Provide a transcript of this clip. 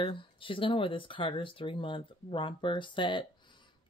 She's going to wear this Carter's 3-month romper set.